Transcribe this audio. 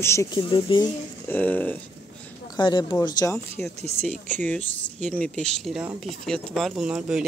Bu şekilde bir kare borcam, fiyatı ise 225 lira bir fiyatı var. Bunlar böyle.